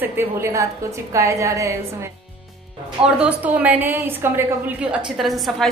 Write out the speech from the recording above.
सकते भोलेनाथ को चिपकाए जा रहे हैं उसमें। और दोस्तों मैंने इस कमरे का बिल्कुल अच्छी तरह से सफाई।